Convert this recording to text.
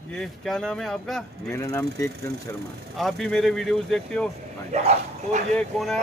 ये क्या नाम है आपका? मेरा नाम टेकचंद शर्मा। आप भी मेरे वीडियोस देखते हो? हाँ। और ये कौन है?